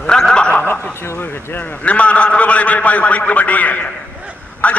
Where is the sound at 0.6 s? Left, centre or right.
Left.